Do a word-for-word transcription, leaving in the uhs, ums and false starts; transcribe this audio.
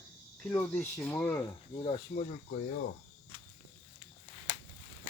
필로디심을 여기다 심어줄 거예요.